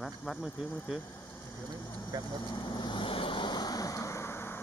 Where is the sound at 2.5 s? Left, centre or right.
Left.